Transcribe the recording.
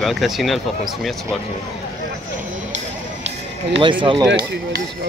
37500 تبارك الله. الله يسهل الأمور.